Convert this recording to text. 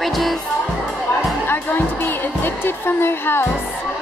Bridges are going to be evicted from their house.